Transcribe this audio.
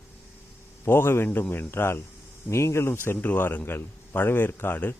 போக வேண்டும் என்றால் நீங்களும் சென்று வாருங்கள். பழவேற்காடு.